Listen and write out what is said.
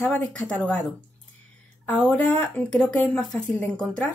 Estaba descatalogado. Ahora creo que es más fácil de encontrar.